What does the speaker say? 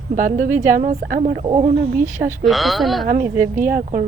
বান্ধবী জানোস, আমার ওহনো বিশ্বাস হইতেছে না আমি যে বিয়া করব।